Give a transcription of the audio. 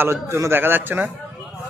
আলোর জন্য দেখা যাচ্ছে না।